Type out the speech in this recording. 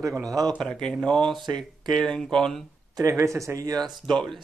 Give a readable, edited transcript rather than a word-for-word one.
Con los dados para que no se queden con tres veces seguidas dobles.